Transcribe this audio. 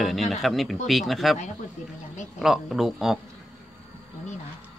นี่นะครับ นี่เป๋นปีกนะครับ เลาะกระดูกออก ตัวนี้นะ